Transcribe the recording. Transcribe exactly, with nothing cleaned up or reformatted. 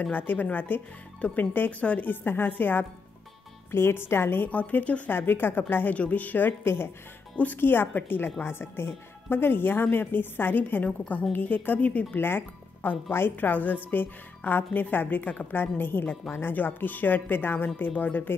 बनवाते बनवाते तो पिंटेक्स और इस तरह से आप प्लेट्स डालें और फिर जो फैब्रिक का कपड़ा है जो भी शर्ट पे है उसकी आप पट्टी लगवा सकते हैं। मगर यहाँ मैं अपनी सारी बहनों को कहूँगी कि कभी भी ब्लैक और वाइट ट्राउज़र्स पे आपने फैब्रिक का कपड़ा नहीं लगवाना जो आपकी शर्ट पे, दामन पे, बॉर्डर पे।